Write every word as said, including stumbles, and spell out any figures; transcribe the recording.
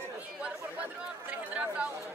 Cuatro por cuatro, tres entradas cada uno.